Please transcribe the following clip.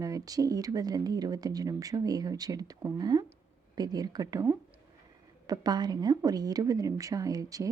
வச்சு 20லேருந்து 25 நிமிஷம் வேக வச்சு எடுத்துக்கோங்க. இப்போ இது இருக்கட்டும். இப்போ பாருங்கள், ஒரு 20 நிமிஷம் ஆயிடுச்சு.